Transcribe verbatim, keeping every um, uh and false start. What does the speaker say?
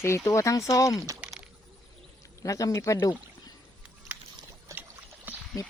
สี่ตัวทั้งส้ม แล้วก็มีปลาดุก มี